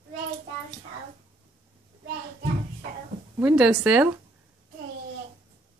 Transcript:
Windowsill.